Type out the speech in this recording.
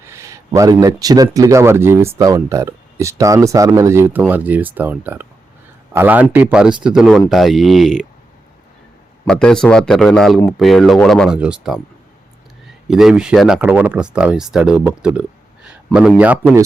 వారికి నచ్చినట్లుగా వారు జీవిస్తూ ఉంటారు. ఇష్టానుసారమైన జీవితం వారు జీవిస్తూ ఉంటారు. అలాంటి పరిస్థితులు ఉంటాయి. మత్తయి సువార్త 24:37లో కూడా మనం చూస్తాం. ఇదే విషయాన్ని అక్కడ కూడా ప్రస్తావిస్తాడు భక్తుడు. మనం జ్ఞాపకం.